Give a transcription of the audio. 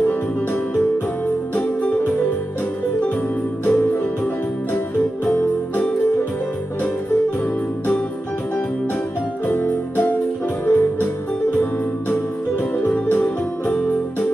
(no speech)